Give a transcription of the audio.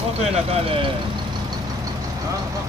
Wɔfee nakai lɛ.